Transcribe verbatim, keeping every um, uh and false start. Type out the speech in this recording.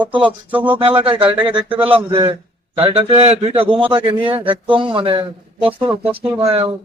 বটতলা সংলগ্ন এলাকায় গাড়িটাকে দেখতে পেলাম যে গাড়িটাকে দুইটা গোমাতাকে নিয়ে একদম মানে কষ্ট কষ্ট মানে।